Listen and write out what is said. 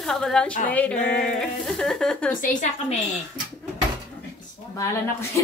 Have a lunch later. Isa-isa kami. Bahala na ko.